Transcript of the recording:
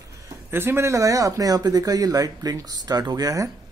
जैसे ही मैंने लगाया, आपने यहाँ पे देखा ये light blink start हो गया है।